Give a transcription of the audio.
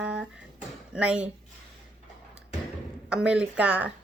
ใน อเมริกา